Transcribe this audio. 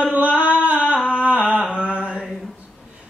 Lives.